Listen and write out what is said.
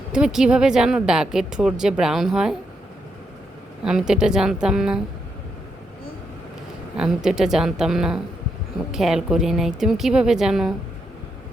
তুমি কিভাবে জানো ডাকের ঠোঁট যে ব্রাউন হয়? আমি তো এটা জানতাম না। আমি তো এটা জানতাম না, খেয়াল করি নাই। তুমি কিভাবে জানো?